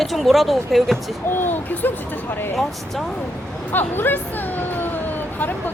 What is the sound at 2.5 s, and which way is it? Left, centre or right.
Speech, centre.